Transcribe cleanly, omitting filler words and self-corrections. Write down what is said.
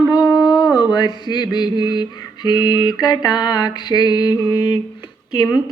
वर्षिभिः श्रीकटाक्षैः. किं.